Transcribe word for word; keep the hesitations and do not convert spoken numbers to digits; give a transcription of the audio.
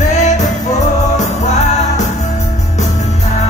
Maybe for a while.